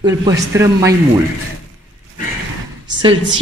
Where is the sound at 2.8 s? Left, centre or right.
Centre.